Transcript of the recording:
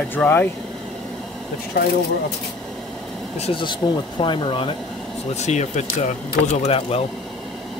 Dry. Let's try it over. This is a spoon with primer on it, so let's see if it goes over that well.